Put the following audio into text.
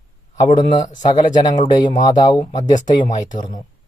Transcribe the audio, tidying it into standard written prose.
അവിടുന്ന് സകല ജനങ്ങളുടെയും മാതാവും മധ്യസ്ഥയുമായി തീർന്നു.